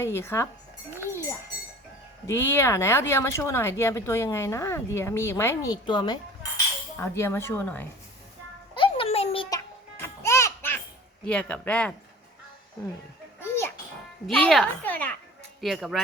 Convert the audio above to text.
อีกครับ เดีย Deer ไหนเอา deer มาโชว์หน่อย deer เป็นตัวยังไงนะ deer มีอีกไหมมีอีกตัวไหมเอา deer มาโชว์หน่อย เอ๊ะทำไมมีแต่กับแรดอ่ะ Deer กับแรด เดีย Deer ตัวละ Deer กับแรด.